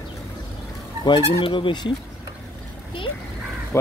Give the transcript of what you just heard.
কয় গুণেরও বেশি? কি?